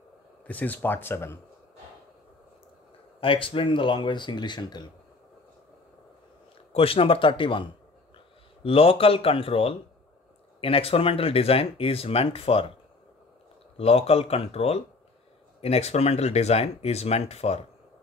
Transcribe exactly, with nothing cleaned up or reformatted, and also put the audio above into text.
This is part seven. I explain in the language English and Telugu. Question number thirty-one. Local control in experimental design is meant for. Local control in experimental design is meant for.